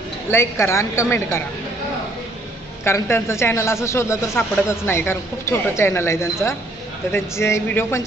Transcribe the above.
Like करा आणि comment करा, कारण त्यांचं चॅनल असं शोधलं तर सापडतच नाही, कारण खूप छोटं चॅनल आहे त्यांचं. तर त्यांचे व्हिडिओ पण.